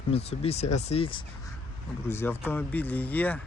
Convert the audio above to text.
Mitsubishi SX. Друзі, автомобілі є.